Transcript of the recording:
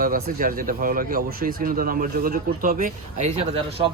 আছে, যার যেটা ভালো লাগে অবশ্যই স্ক্রিনে তো নাম্বার যোগাযোগ করতে হবে। আর এছাড়া যারা সব